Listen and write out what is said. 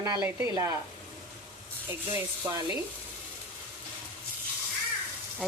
అయితే ఇలా ఎగ్ వేసుకోవాలి.